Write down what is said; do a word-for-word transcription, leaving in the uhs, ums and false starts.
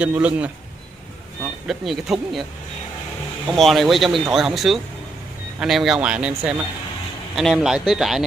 Trên vô lưng nè. Đó, đít như cái thúng vậy. Con bò này quay trong điện thoại không sướng. Anh em ra ngoài anh em xem á. Anh em lại tới trại anh.